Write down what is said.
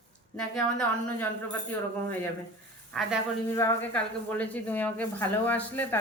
নাকি আমাদের অন্য যন্ত্রপাতি ওরকম হয়ে যাবে। আর দেখো, রিমির বাবাকে কালকে বলেছি তুমি আমাকে ভালোবাসলে।